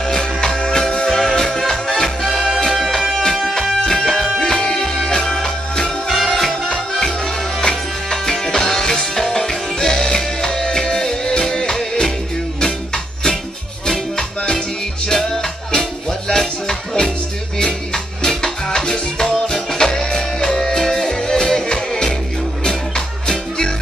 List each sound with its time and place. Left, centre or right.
0.0 s music: centre
6.5 s music: centre